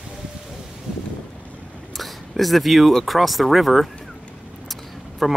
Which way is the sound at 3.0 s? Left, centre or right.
Centre.